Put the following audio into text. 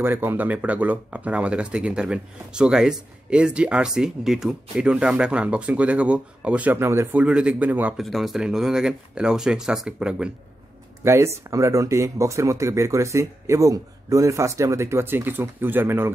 একেবারে কম দামে প্রোডাক্টগুলো আপনারা আমাদের কাছ থেকে কিনতে পারবেন। So guys, SDRC D2 এই ড্রোনটা আমরা এখন আনবক্সিং করে দেখাবো। অবশ্যই আপনি আমাদের ফুল ভিডিও দেখবেন এবং আপনি যদি আমাদের চ্যানেলে নতুন থাকেন তাহলে অবশ্যই সাবস্ক্রাইব করে রাখবেন। গাইস, আমরা ড্রোনটি বক্সের মধ্যে থেকে বের করেছি এবং ড্রোনের ফার্স্টে আমরা দেখতে পাচ্ছি কিছু ইউজার ম্যানুয়াল।